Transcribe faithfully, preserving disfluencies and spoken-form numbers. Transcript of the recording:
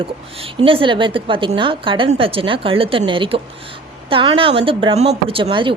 இருக்கும். இன்னும் சில பேர்த்துக்கு பார்த்திங்கன்னா கடன் பிரச்சனை கழுத்தை நெரிக்கும். தானாக வந்து பிரம்ம பிடிச்ச மாதிரி.